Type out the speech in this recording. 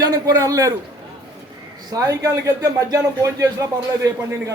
మధ్యాహ్నం కూడా వెళ్ళలేరు. సాయంకాలానికి వెళ్తే మధ్యాహ్నం భోజనం చేసినా పర్లేదు, 12 గంటలు.